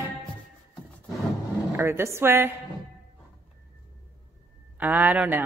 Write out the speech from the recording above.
Or this way. I don't know.